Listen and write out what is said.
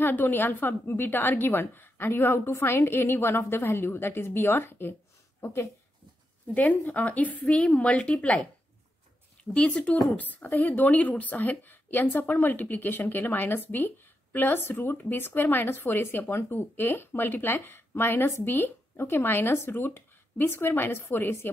ह्या दोन्ही alpha, beta are given and you have to find any one of the value, that is b or a, okay? Then if we multiply these two roots, आता हे दोन्ही roots आहेत, यांचं आपण multiplication केलं, minus b plus root b square minus 4ac upon 2a multiply minus b, okay, minus root b square minus 4ac.